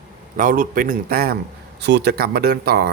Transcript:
เราหลุดไป1แต้ม สูตรจะกลับมาเดินต่อ